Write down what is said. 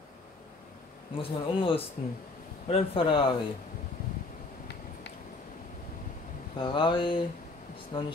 Muss man umrüsten. Oder ein Ferrari. Ferrari ist noch nicht.